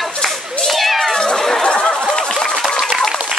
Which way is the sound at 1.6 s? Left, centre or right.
Left.